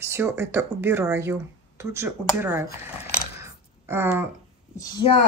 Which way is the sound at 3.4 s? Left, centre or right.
Centre.